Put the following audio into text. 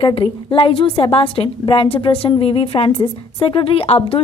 Secretary Laiju Sebastian, branch president V V Francis, secretary Abdul.